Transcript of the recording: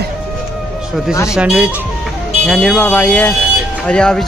So this is sandwich. यहाँ निर्मल भाई है और यहाँ।